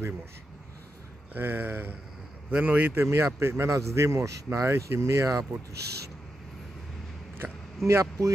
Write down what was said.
Δήμος. Δεν νοείται ένας δήμος να έχει μία από τις... μία που